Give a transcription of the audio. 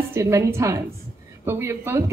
Many times, but we have both.